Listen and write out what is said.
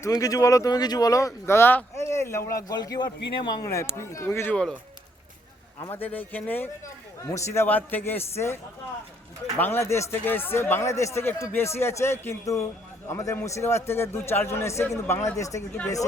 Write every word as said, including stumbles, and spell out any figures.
তুমি কিছু বলো, তুমি কিছু বলো দাদা। আরে লওড়া গোলকিপার পিনে মাংনা। তুমি কিছু বলো। আমাদের এখানে মুর্শিদাবাদ থেকে এসছে, বাংলাদেশ থেকে এসছে। বাংলাদেশ থেকে একটু বেশি আছে, কিন্তু আমাদের মুর্শিদাবাদ থেকে দু চারজন এসছে, কিন্তু বাংলাদেশ থেকে একটু বেশি।